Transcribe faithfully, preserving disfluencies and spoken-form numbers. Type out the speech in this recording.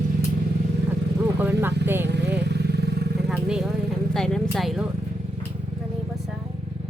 ลูกก็มันหมักแต่งเลย มันทำนี่ก็ให้มันใส่น้ำใส่โลด อันนี้บ่ใส่